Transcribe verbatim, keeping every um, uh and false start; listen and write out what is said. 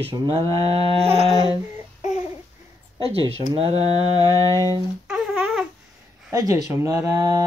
Swaminarayan, Jay Swaminarayan, Jay Swaminarayan.